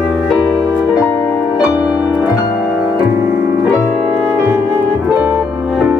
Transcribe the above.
(no speech)